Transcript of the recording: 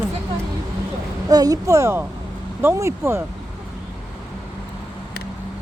색깔이 이쁘죠? 예, 이뻐요. 너무 이뻐요.